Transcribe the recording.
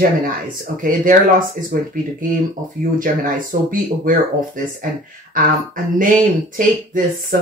Geminis, okay? Their loss is going to be the game of you, Geminis. So be aware of this and a name, take this.